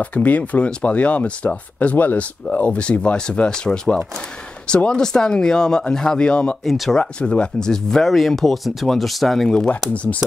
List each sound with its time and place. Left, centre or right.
0.0 s speech: left
6.6 s speech: centre
7.0 s speech: left
7.7 s speech: centre